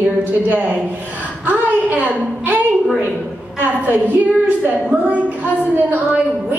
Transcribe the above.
Here today. I am angry at the years that my cousin and I